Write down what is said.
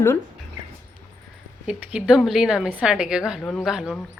घालून इतकी दमली ना मी सांडगे घालून घालून.